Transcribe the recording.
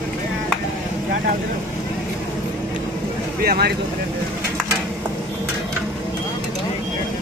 क्या डाल दे भी हमारी दो प्लेट।